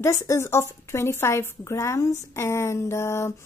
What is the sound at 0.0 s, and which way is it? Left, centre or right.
A woman's voice, left.